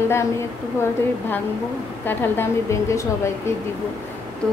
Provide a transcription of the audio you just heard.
আমি একটু পরে ভাঙবো, কাঁঠালটা আমি ভেঙে সবাইকে দিব। তো।